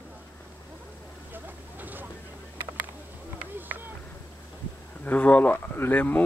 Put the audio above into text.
Voilà, les.